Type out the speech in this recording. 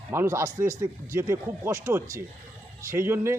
মানুষ আস্তে আস্তে যেতে খুব কষ্ট হচ্ছে। সেই জন্যে।